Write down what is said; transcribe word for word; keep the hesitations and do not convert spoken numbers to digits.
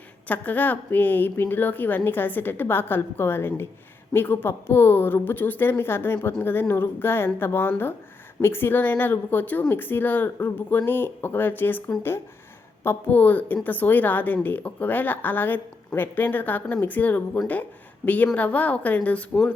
చక్కగా ఈ పిండిలోకి ఇవన్నీ కలిసేటట్టు బాగా కలుపుకోవాలండి. మీకు పప్పు రుబ్బు చూస్తేనే మీకు అర్థమైపోతుంది కదా నురుగ్గా ఎంత బాగుందో. మిక్సీలోనైనా రుబ్బుకోవచ్చు. మిక్సీలో రుబ్బుకొని ఒకవేళ చేసుకుంటే పప్పు ఇంత సోయి రాదండి. ఒకవేళ అలాగే వెట్ గ్రైండర్ కాకుండా మిక్సీలో రుబ్బుకుంటే బియ్యం రవ్వ ఒక రెండు స్పూన్లు.